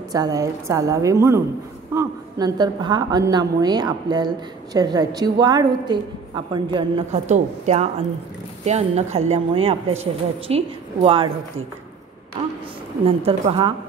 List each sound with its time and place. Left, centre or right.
0.1 s a woman's voice: centre
13.0 s a woman's voice: right